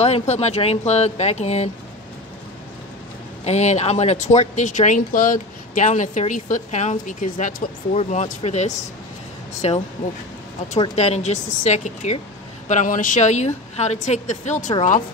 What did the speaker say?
Go ahead and put my drain plug back in. And I'm going to torque this drain plug down to 30 foot-pounds because that's what Ford wants for this. So I'll torque that in just a second here. But I want to show you how to take the filter off.